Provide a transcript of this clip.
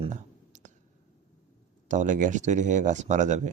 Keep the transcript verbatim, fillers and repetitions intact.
না, তাহলে গ্যাস তৈরি হয়ে গাছ মারা যাবে।